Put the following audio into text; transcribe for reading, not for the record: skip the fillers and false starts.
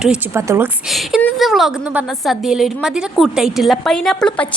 Rich 10 vlogs. ഇന്നത്തെ vlog എന്ന് പറഞ്ഞാൽ സദ്യയിലെ ഒരു മധുരക്കൂട്ടായിട്ടുള്ള പൈനാപ്പിൾ.